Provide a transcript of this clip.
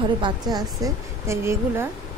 ঘরে বাচ্চা আছে, তাই রেগুলার।